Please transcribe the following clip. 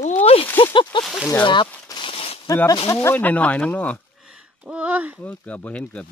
อุ้ย เป็นหยัง เกือบ เกือบ โอ้ย หน่อยๆ นึงเนาะ โอ้ย โอ้ย เกือบบ่เห็น เกือบ